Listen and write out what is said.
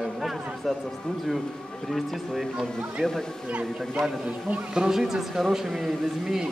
Можно записаться в студию, привести своих, может быть, деток и так далее. То есть, ну, дружите с хорошими людьми.